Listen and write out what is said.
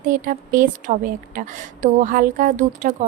এটা বেস্ট হবে একটা। তো হালকা দুধটা।